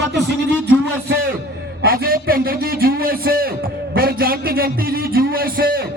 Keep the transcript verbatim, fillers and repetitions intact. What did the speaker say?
Singh ji U S A, Ajay Bhinder ji U S A, Gurjant Janti ji U S A.